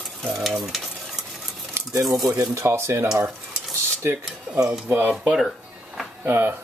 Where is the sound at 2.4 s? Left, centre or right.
Right.